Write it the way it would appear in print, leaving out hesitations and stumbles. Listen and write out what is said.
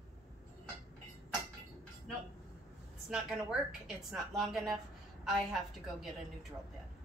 Nope, it's not gonna work. It's not long enough. I have to go get a new drill bit.